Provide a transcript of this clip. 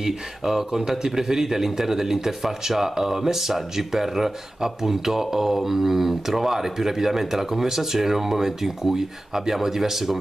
Contatti preferiti all'interno dell'interfaccia messaggi per appunto trovare più rapidamente la conversazione nel momento in cui abbiamo diverse conversazioni.